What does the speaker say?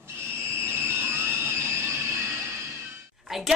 I